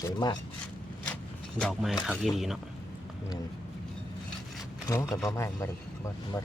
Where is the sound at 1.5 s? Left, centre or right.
Centre.